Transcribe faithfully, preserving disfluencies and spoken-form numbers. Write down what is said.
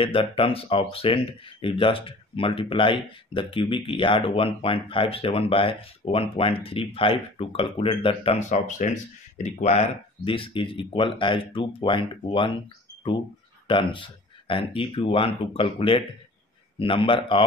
The tons of sand, you just multiply the cubic yard one point five seven by one point three five to calculate the tons of sands required. This is equal as two point one two tons. And if you want to calculate number of